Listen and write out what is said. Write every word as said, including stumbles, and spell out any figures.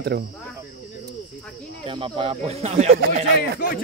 Otro. ¿Quién va a pagar por